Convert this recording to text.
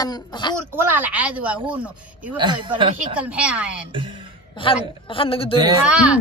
Walaal, caadi waa huuno iyo wuxuu bar, wixii kale maxay ahaayeen? Maxaad naga doonaysaa? Haa.